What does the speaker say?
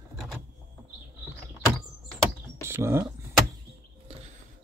Just like that.